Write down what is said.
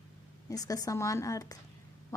इसका समान अर्थ।